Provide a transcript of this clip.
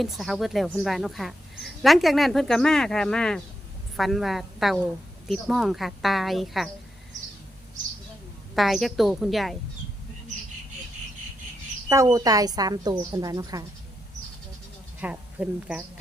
เป็นสาวเบิดแล้วเพิ่นว่าเนาะค่ะ หลังจากนั้นเพิ่นก็มาค่ะ มาฝันว่าเต่าติดหม่องค่ะ ตายค่ะ ตายจักโตคุณยาย เต่าตายสามโตเพิ่นว่าเนาะค่ะ ค่ะ เพิ่นก็